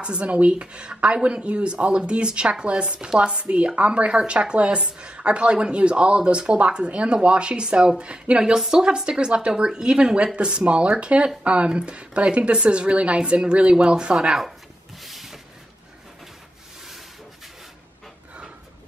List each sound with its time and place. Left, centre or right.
0.0 s speech: right
8.5 s speech: centre
14.1 s speech: centre
15.0 s vehicle: centre